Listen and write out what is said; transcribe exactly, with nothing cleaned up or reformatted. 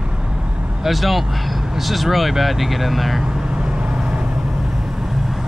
I just don't, it's just really bad to get in there.